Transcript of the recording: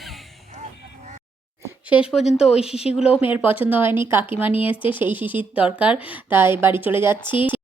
শেষ পর্যন্ত ওই শিশিগুলোও মেয়ের পছন্দ হয়নি, কাকিমা নিয়ে এসছে, সেই শিশির দরকার, তাই বাড়ি চলে যাচ্ছি।